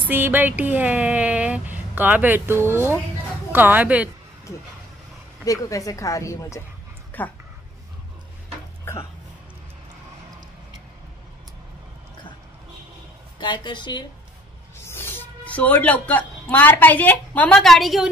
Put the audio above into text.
सी बैठी है. का बेटू, काय बेटू? देखो कैसे खा रही है मुझे. खा खा खा. काय करशील? सोड लवकर, मार पाहिजे. मम्मा, गाडी घेऊन.